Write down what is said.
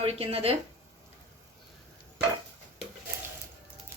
ഒഴിക്കുന്നത്.